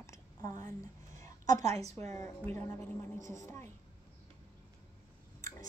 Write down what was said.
On a place where we don't have any money to stay.